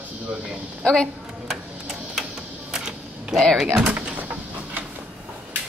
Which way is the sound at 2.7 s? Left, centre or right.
Centre.